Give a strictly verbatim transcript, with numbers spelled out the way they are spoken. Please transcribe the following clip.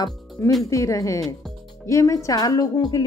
मिलती रहें। ये मैं चार लोगों के लिए।